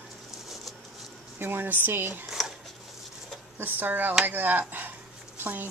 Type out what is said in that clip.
If you want to see, this started out like that, plain.